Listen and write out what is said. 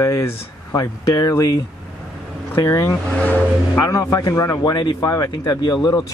Is like barely clearing. I don't know if I can run a 185. I think that'd be a little